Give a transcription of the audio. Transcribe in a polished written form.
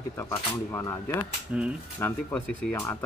Kita pasang di mana aja. Nanti posisi yang atas.